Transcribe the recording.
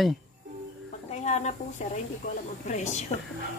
Pag kay Hana po sir, hindi ko alam ang presyo.